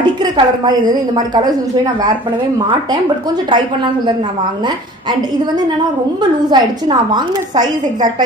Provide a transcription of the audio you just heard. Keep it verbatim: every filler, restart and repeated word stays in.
அடிக்கிற கலர் மாதிரி இருந்தது. இந்த மாதிரி கலர்ஸ் யூஸ்வலி நான் வேர் பண்ணவே மாட்டேன். பட் கொஞ்சம் ட்ரை பண்ணலாம்னு சொல்லிட்டு நான் வாங்கினேன். அண்ட் இது வந்து என்னன்னா ரொம்ப லூஸ் ஆயிடுச்சு. நான் வாங்கின சைஸ் எக்ஸாக்டாக.